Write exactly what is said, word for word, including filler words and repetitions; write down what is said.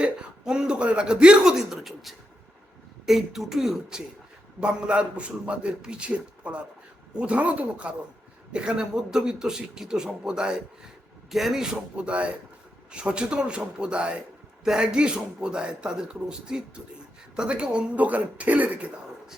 অন্ধকারে রাখা দীর্ঘদিন ধরে চলছে। এই দুটোই হচ্ছে বাংলার মুসলমানদের পিছিয়ে পড়ার প্রধানতম কারণ। এখানে মধ্যবিত্ত শিক্ষিত সম্প্রদায়, জ্ঞানী সম্প্রদায়, সচেতন সম্প্রদায়, ত্যাগী সম্প্রদায়, তাদের কোনো অস্তিত্ব নেই। তাদেরকে অন্ধকারে ঠেলে রেখে দেওয়া হয়েছে।